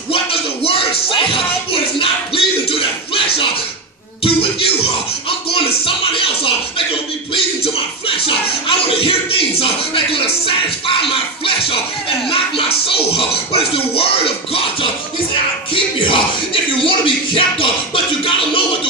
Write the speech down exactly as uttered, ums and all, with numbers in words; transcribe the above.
What does the word say when it's not pleasing to that flesh? To with you, I'm going to somebody else that's going to be pleasing to my flesh. I want to hear things that are going to satisfy my flesh and not my soul. But it's the word of God. He said, I'll keep you if you want to be kept, but you got to know what the